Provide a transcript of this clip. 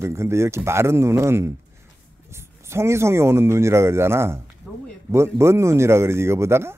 근데 이렇게 마른 눈은 송이송이 오는 눈이라 그러잖아. 너무 예뻐. 뭔 눈이라 그러지 이거보다가?